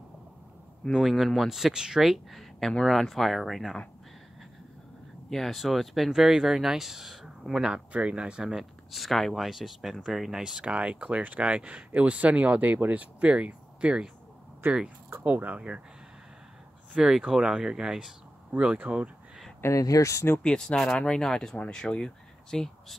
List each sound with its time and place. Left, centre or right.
0.9 s speech: centre
2.7 s speech: centre
5.3 s speech: centre
8.9 s speech: centre
10.6 s speech: centre
14.6 s speech: right
15.2 s speech: right
16.9 s speech: centre
18.9 s speech: right
19.6 s speech: left
20.4 s speech: centre